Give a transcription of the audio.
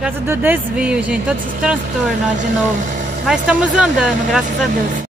Por causa do desvio, gente, todos esses transtornos, ó, de novo. Mas estamos andando, graças a Deus.